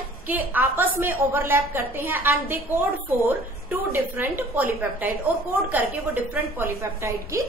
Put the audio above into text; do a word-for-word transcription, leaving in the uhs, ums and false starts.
कि आपस में ओवरलैप करते हैं and they code for two different polypeptide, और कोड करके वो डिफरेंट पॉलीपेप्टाइड की।